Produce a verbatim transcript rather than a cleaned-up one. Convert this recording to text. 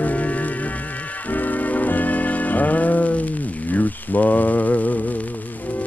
And you smile.